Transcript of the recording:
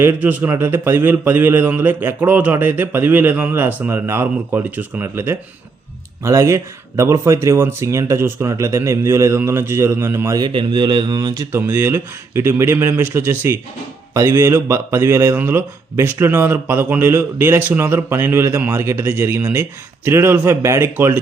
Rate చూసుకున్నట్లయితే 10,000, 10,500, ఎక్కడో చోట అయితే 10,500 వేస్తున్నారండి ఆర్మూర్ క్వాలిటీ చూసుకున్నట్లయితే. అలాగే 5531 సింజెంటా చూసుకున్నట్లయితే అండి 8,500 నుంచి జరుగుతుందండి మార్కెట్. 8,500 నుంచి 9,000. ఇటు మీడియం మీడియం బెస్ట్లు వచ్చేసి 10,000, 10,500. బెస్ట్లు ఉన్న 11,000, డీలక్స్ ఉన్న 12,000 అయితే మార్కెట్ అయితే జరిగిందండి. 355 బ్యాడిగి క్వాలిటీ.